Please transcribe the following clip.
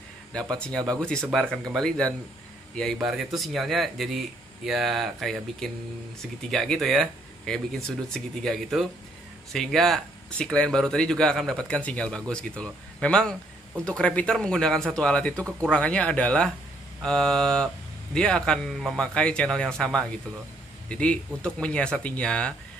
Dapat sinyal bagus disebarkan kembali, dan ya ibaratnya tuh sinyalnya jadi ya kayak bikin segitiga gitu ya, kayak bikin sudut segitiga gitu, sehingga si klien baru tadi juga akan mendapatkan sinyal bagus gitu loh. Memang untuk repeater menggunakan satu alat itu kekurangannya adalah dia akan memakai channel yang sama gitu loh. Jadi untuk menyiasatinya,